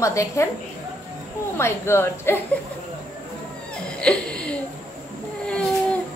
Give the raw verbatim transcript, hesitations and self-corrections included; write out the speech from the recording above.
দেখেন, ও মাই গড।